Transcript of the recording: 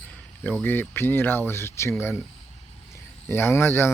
여기 비닐하우스 친 건 양화장.